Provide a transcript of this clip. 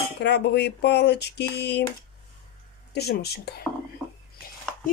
Крабовые палочки. Держи, Машенька. И